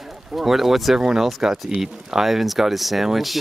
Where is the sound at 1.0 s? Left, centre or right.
Centre.